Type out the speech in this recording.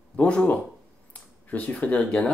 Bonjour, je suis Frédéric Gannat,